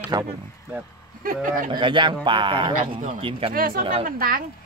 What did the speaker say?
ครับผม แบบ แล้วก็ย่างปลาครับผม กินกัน เออ ส้มนั้นมันดัง